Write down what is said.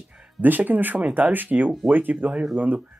Deixa aqui nos comentários que eu ou a equipe do Rajogando.